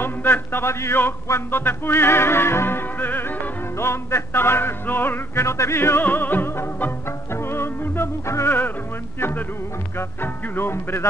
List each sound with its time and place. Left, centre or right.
0.0 s a man's voice: left
1.2 s music: left
9.9 s music: left